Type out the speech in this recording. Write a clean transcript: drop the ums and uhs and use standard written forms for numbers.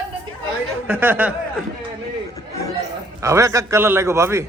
હવે કઈક કલર લાગ્યો ભાભી.